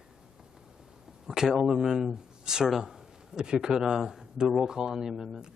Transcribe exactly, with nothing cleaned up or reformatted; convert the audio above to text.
Okay, Alderman Serta, if you could uh, do a roll call on the amendment.